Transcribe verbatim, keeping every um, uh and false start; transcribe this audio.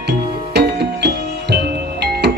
(no speech)